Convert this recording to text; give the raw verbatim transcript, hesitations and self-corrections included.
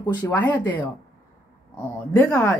곳이 와야 돼요. 어, 내가.